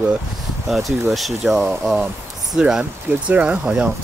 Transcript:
这个是叫孜然，这个孜然好像。